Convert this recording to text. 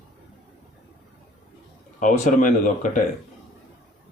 అవసరమైనది ఒక్కటే.